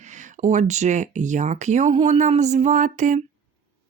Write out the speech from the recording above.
Отже, як його нам звати?